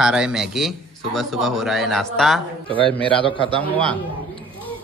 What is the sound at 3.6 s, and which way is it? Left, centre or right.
Speech, centre.